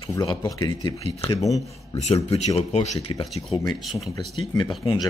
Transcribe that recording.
Je trouve le rapport qualité-prix très bon. Le seul petit reproche, c'est que les parties chromées sont en plastique, mais par contre,